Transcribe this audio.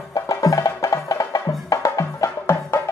(no speech)